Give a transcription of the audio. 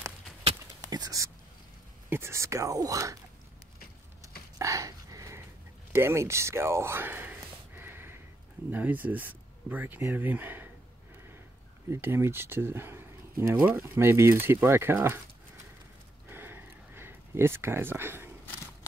It's a skull. Damaged skull. Nose is broken out of him. Bit of damage to the, you know what? Maybe he was hit by a car. Yes, Kaiser.